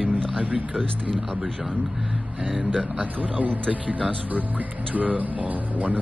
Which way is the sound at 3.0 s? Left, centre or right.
Right.